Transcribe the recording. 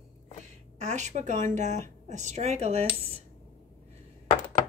Ashwagandha, astragalus.